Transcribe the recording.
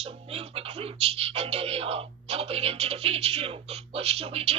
Some new recruits, and they are helping him to defeat you. What shall we do?